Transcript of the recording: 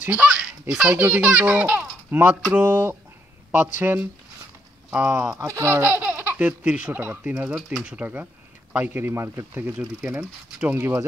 এই সাইকেলটি কিন্তু মাত্র পাচ্ছেন আপনার 3300 টাকা, 3300 টাকা পাইকারি মার্কেট থেকে যদি কেনেন টঙ্গী বাজার।